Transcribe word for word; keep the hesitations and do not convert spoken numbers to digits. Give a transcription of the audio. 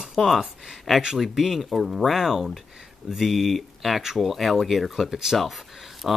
Cloth actually being around the actual alligator clip itself.